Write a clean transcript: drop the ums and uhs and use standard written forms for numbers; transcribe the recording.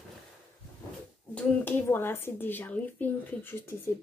Donc et voilà, c'est déjà les films, clique juste ici.